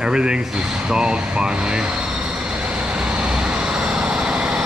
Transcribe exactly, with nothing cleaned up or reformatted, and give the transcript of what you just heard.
Everything's installed finally.